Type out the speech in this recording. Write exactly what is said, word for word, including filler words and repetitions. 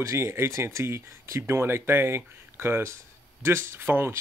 G and A T and T keep doing their thing, 'cause this phone